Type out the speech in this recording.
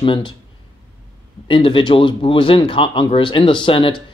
Individual who was in Congress, in the Senate.